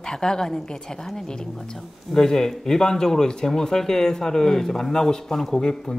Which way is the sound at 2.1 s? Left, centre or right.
Centre.